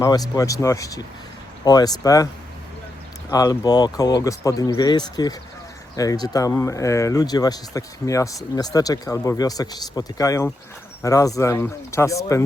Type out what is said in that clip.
Małe społeczności, OSP albo koło gospodyń wiejskich, gdzie tam ludzie właśnie z takich miasteczek albo wiosek się spotykają, razem czas spędzają.